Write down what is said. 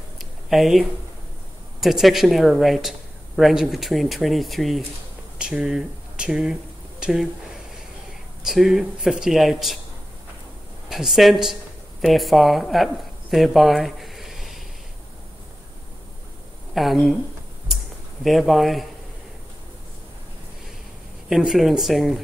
A detection error rate ranging between 23 to 58%, thereby influencing